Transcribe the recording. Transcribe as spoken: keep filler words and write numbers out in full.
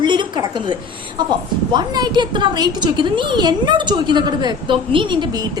ഉള്ളിലും കിടക്കുന്നത്. അപ്പോൾ വൺ നൈറ്റ് എത്ര റേറ്റ് ചോദിക്കുന്നത്? നീ എന്നോട് ചോദിക്കുന്നതിനെക്കാട് വ്യക്തം നീ നിന്റെ വീട്ടിൽ.